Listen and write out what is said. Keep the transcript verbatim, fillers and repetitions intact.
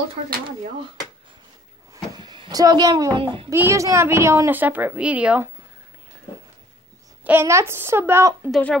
So again, we will be using that video in a separate video. And that's about, those are.